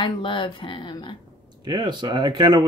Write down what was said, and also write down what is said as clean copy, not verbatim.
I love him. Yes, I kind of